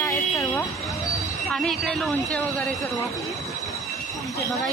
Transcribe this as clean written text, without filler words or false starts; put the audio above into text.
आहेत सर्व आणि इकडे लोणचे वगैरे सर्व. हे बघा.